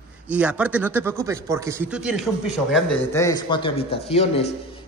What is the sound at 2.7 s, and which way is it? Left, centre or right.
A man's voice, centre.